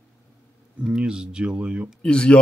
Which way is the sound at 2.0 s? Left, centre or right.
Centre.